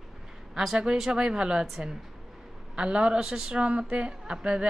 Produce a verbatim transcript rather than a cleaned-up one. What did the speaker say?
আশা করি সবাই ভালো আছেন। আল্লাহর অশেষ রহমতে আপনাদের।